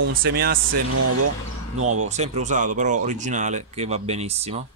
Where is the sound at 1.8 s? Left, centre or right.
Right.